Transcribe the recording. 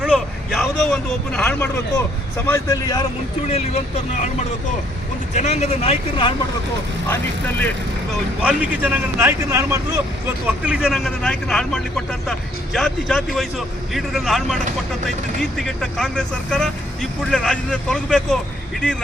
ಯಾವುದೋ ಒಂದು ಒಬ್ಬನ ಹಾಳು ಮಾಡಬೇಕು, ಸಮಾಜದಲ್ಲಿ ಯಾರೋ ಮುಂಚೂಣಿಯಲ್ಲಿ ಇರುವಂಥವ್ರನ್ನ ಹಾಳು ಮಾಡಬೇಕು, ಒಂದು ಜನಾಂಗದ ನಾಯಕರನ್ನ ಹಾಳು ಮಾಡಬೇಕು. ಆ ನಿಟ್ಟಿನಲ್ಲಿ ವಾಲ್ಮೀಕಿ ಜನಾಂಗದ ನಾಯಕರನ್ನ ಹಾಳು ಮಾಡಿದ್ರು. ಇವತ್ತು ಒಕ್ಕಲಿಗ ಜನಾಂಗದ ನಾಯಕರನ್ನ ಹಾಳು ಮಾಡ್ಲಿಕ್ಕೆ ಕೊಟ್ಟಂಥ, ಜಾತಿ ಜಾತಿ ವಯಸ್ಸು ಲೀಡರ್ಗಳನ್ನ ಹಾಳು ಮಾಡಕ್ಕೆ ಕೊಟ್ಟಂಥ ಇದು ನೀತಿಗೆಟ್ಟ ಕಾಂಗ್ರೆಸ್ ಸರ್ಕಾರ ಈ ಕೂಡಲೇ ರಾಜ್ಯದಿಂದ ತೊಲಗಬೇಕು. ಇಡೀ.